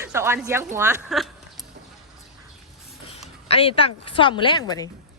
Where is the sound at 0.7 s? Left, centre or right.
Centre.